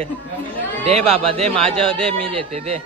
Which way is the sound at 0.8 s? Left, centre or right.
Right.